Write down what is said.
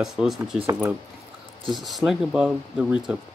Which is about just slightly above the retail.